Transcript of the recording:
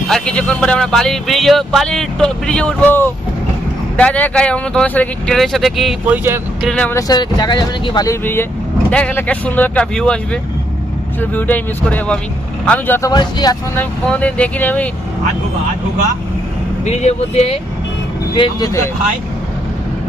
আর কিছুক্ষণ পরে আমরা বালির ব্রিজে উঠবো। দেখা যাক গাই, আমরা তোমার সাথে কি ট্রেনের সাথে কি পরিচয়, ট্রেনে আমাদের সাথে দেখা যাবে নাকি বালির ব্রিজে? দেখা গেলে একটা সুন্দর একটা ভিউ আসবে, শুধু ভিউটাই মিস করে যাবো আমি। আমি যতবার এসেছি আজ পর্যন্ত আমি কোনোদিন দেখিনি আমি ব্রিজের উপর দিয়ে ট্রেন যেতে। ভাই।